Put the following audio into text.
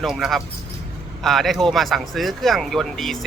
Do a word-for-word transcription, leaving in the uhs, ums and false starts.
นมนะครับ อ่าได้โทรมาสั่งซื้อเครื่องยนต์ดีเซ